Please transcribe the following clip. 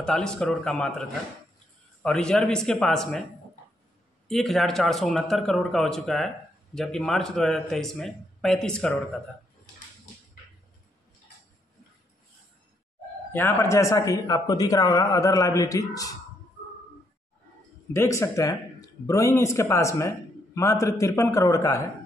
48 करोड़ का मात्र था और रिजर्व इसके पास में 1469 करोड़ का हो चुका है, जबकि मार्च 2023 में 35 करोड़ का था। यहाँ पर जैसा कि आपको दिख रहा होगा अदर लाइबिलिटीज देख सकते हैं, बोरोइंग इसके पास में मात्र 53 करोड़ का है।